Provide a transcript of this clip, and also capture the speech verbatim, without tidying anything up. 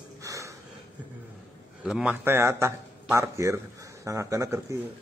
Lemah teh ya tah parkir sangkakeuna keur kieu.